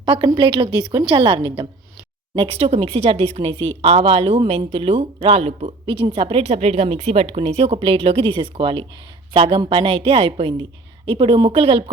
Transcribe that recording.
పక్కన ప్లేట్లోకి తీసుకొని చల్లారనిద్దాం. నెక్స్ట్ ఒక మిక్సీ జార్ తీసుకునేసి ఆవాలు, మెంతులు, రాళ్ళుప్పు వీటిని సపరేట్ సపరేట్గా మిక్సీ పట్టుకునేసి ఒక ప్లేట్లోకి తీసేసుకోవాలి. సగం పని అయితే అయిపోయింది. ఇప్పుడు ముక్కలు కలుపుకో.